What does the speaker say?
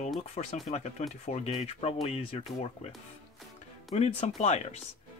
So look for something like a 24 gauge, probably easier to work with. We need some pliers.